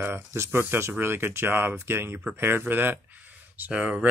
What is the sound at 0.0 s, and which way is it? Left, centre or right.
Speech, right.